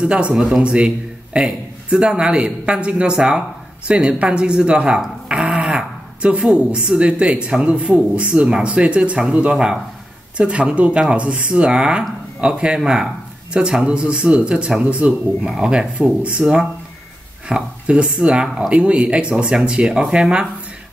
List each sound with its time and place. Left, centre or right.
0.0 s a man's voice: right
15.4 s a man's voice: centre